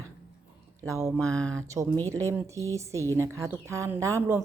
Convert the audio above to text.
เรามาชมมีดเล่มที่ 4 นะคะ ทุกท่านด้ามรวม